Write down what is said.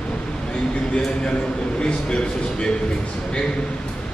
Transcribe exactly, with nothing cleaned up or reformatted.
Maintindihan niya rin itong risk versus benefits. Okay?